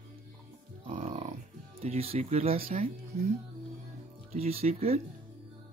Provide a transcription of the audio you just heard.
Oh, did you sleep good last night? Hmm? Did you sleep good?